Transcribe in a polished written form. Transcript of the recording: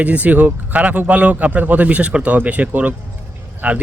Agency হোক, খারাপ হোক ভালো হোক, আপনার প্রথমে বিশ্বাস করতে হবে, সে করুক। আর।